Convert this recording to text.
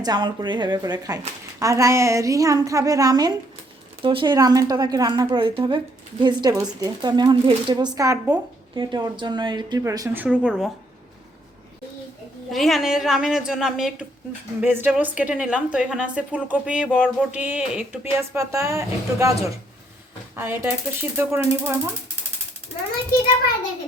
জামালপুরে এভাবে করে খাই। আর রিহান খাবে রামেন, তো সেই রামেনটা তাকে রান্না করে দিতে হবে ভেজিটেবলস দিয়ে। তো আমি এখন ভেজিটেবলস কাটবো, কেটে ওর জন্য এর প্রিপারেশন শুরু করব। রিহানের রামেনের জন্য আমি একটু ভেজিটেবলস কেটে নিলাম। তো এখানে আছে ফুলকপি, বরবটি, একটু পেঁয়াজ পাতা, একটু গাজর। আর এটা একটু সিদ্ধ করে নিব এখন। মামা খিদে পায় দেখে।